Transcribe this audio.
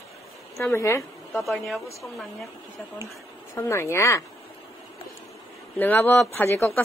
Tamo he? Totoi ni abo som nangya kisa kono. Som nangya? Nwng abo phaji kok ta.